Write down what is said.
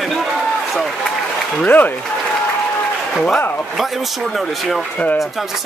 So. Really? Wow. But it was short notice, you know. Sometimes.